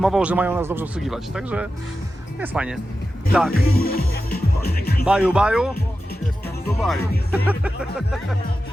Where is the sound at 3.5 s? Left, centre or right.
Left.